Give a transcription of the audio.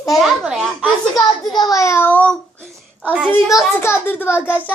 Gel buraya. Nasıl kandırdım ama ya? Of. Asya'yı nasıl kandırdım arkadaşlar?